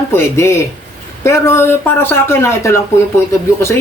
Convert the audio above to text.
Pwede. Pero para sa akin, ha, ito lang po yung point of view ko sa